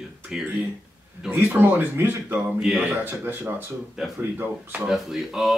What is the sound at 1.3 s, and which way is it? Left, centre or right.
Speech, right.